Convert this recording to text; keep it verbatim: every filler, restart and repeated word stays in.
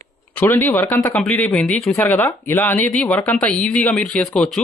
చూడండి, వర్క్ అంతా కంప్లీట్ అయిపోయింది. చూసారు కదా, ఇలా అనేది వర్క్ అంతా ఈజీగా మీరు చేసుకోవచ్చు.